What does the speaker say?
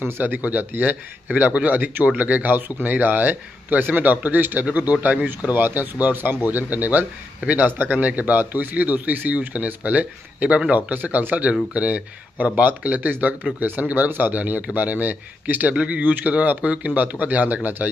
समस्या अधिक हो जाती है या फिर आपको जो अधिक चोट लगे, घाव सूख नहीं रहा है, तो ऐसे में डॉक्टर जो इस टैबलेट को 2 टाइम यूज करवाते हैं, सुबह और शाम भोजन करने के बाद या फिर नाश्ता करने के बाद। तो इसलिए दोस्तों इसे यूज करने से पहले एक बार अपने डॉक्टर से कंसल्ट जरूर करें। और अब बात कर लेते हैं इस दवा के प्रिकॉशन के बारे में, सावधानियों के बारे में कि इस टैबलेट की यूज करते हुए आपको किन बातों का ध्यान रखना चाहिए।